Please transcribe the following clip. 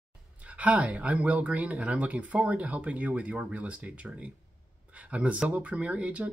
Hi, I'm Will Green, and I'm looking forward to helping you with your real estate journey. I'm a Zillow Premier Agent.